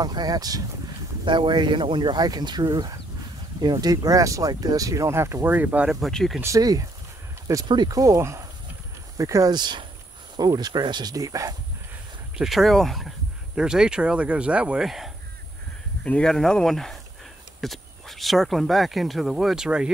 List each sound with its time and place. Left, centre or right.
0.0 s speech: right
1.2 s speech: right
5.5 s speech: right
5.9 s speech: centre
6.4 s speech: right
7.6 s speech: right
8.2 s speech: right
9.5 s speech: right
12.4 s speech: centre
14.9 s speech: centre
16.0 s speech: centre